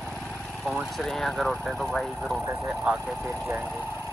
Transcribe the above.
पहुंच रहे हैं गरोटे, तो भाई गरोटे से आके फिर जाएंगे।